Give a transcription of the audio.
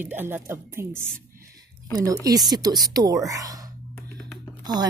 A lot of things, easy to store. Oh,